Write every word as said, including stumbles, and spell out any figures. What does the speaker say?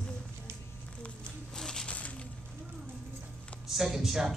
Second chapter.